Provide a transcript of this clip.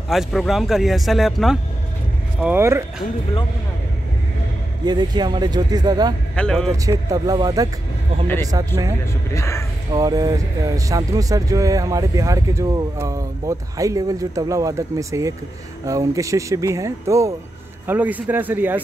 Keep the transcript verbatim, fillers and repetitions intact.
आज प्रोग्राम का रिहर्सल है अपना। और तुम भी ब्लॉग बना रहे हो? ये देखिए हमारे ज्योतिष दादा, बहुत अच्छे तबला वादक और हम लोग साथ में हैं। शुक्रिया। और शांतनु सर जो है हमारे बिहार के जो बहुत हाई लेवल जो तबला वादक में से एक, उनके शिष्य भी हैं। तो हम लोग इसी तरह से रियाज।